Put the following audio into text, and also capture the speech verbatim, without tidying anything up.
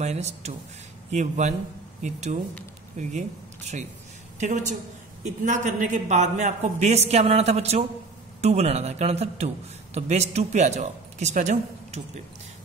Minus two, ये one, ये to, ये थ्री। ठीक है बच्चों, इतना करने के बाद में आपको बेस क्या बनाना था बच्चों, टू बनाना था। क्या बनाना था, टू। तो बेस टू पे आ जाओ आप, किस पे आ जाओ, टू पे।